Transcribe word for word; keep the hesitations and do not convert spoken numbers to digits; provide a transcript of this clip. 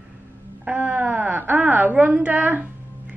Ah, ah, Rhonda.